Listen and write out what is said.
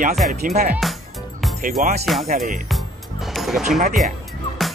乡菜的品牌，推广新乡菜的这个品牌店。